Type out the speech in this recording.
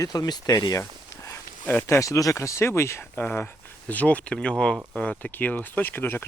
Little Mysteria. Теж дуже красивий, жовтий в нього такі листочки дуже.